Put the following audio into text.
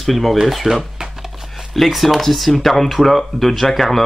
Disponible en VF celui-là. L'excellentissime Tarantula de Jack Arnold.